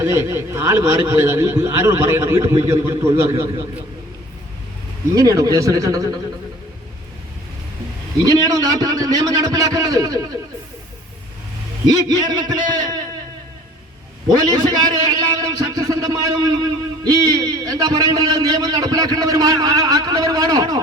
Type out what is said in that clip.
അതെ, ആള് മാറിപ്പോയതാ, നീ ആരോട് പറയണം, വീട്ടിൽ പോയിക്കോന്ന് പറഞ്ഞിട്ട് ഒഴിവാക്കുക. ഇങ്ങനെയാണോ കേസെടുക്കേണ്ടത്? ഇങ്ങനെയാണോ നാട്ടിൽ നിയമം നടപ്പിലാക്കേണ്ടത്? ഈ കേരളത്തിലെ പോലീസുകാരെ എല്ലാവരും സത്യസന്ധന്മാരും ഈ എന്താ പറയേണ്ടത്, നിയമം നടപ്പിലാക്കേണ്ടവരും ആക്കുന്നവരുമാണോ?